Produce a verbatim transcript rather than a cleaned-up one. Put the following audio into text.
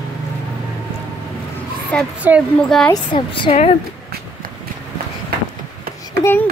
Subserve mo guys, subserve. Then.